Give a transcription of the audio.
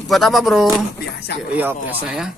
Buat apa, Bro? Biasa. Iya, biasa ya.